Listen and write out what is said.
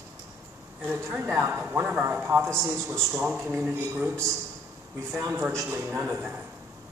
And it turned out that one of our hypotheses was strong community groups. We found virtually none of that.